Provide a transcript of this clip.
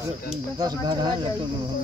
10 घर हैं लेकिन।